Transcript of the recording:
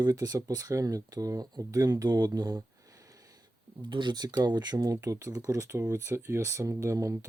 Дивитися по схемі, то один до одного. Дуже цікаво, чому тут використовується ISMD монтаж.